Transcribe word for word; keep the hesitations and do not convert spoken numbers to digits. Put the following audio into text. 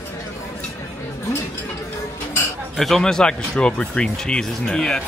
It's almost like a strawberry cream cheese, isn't it? Yeah.